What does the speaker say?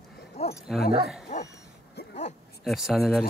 Yani efsaneler.